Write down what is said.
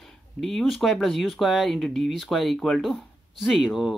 Du square plus u square into dv square equal to 0.